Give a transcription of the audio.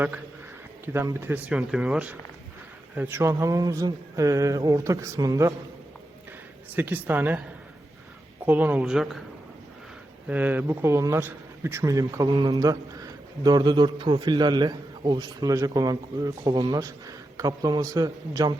Giden bir test yöntemi var. Evet, şu an hamamımızın orta kısmında 8 tane kolon olacak. Bu kolonlar 3 milim kalınlığında 4'e 4 profillerle oluşturulacak olan kolonlar. Kaplaması cam.